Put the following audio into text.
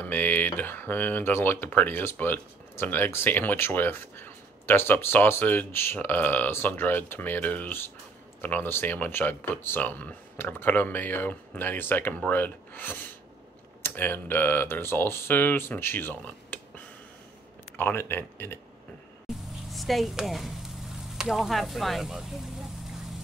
Made, it doesn't look the prettiest, but it's an egg sandwich with diced up sausage, sun-dried tomatoes. Then on the sandwich I put some avocado mayo, 90-second bread, and there's also some cheese on it. On it and in it. Stay in. Y'all have fun.